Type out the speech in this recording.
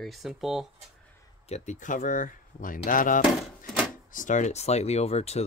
Very simple. Get the cover, line that up, start it slightly over to